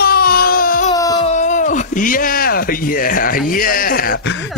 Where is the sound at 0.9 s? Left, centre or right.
Centre.